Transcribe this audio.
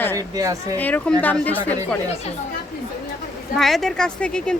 Rate দেওয়া আছে। এরকম দাম দিয়ে সেল করে। ভাইয়াদের কাছ থেকে কিন্তু।